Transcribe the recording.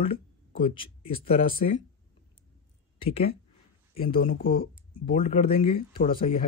कुछ इस तरह से, ठीक है। इन दोनों को बोल्ड कर देंगे, थोड़ा सा ये।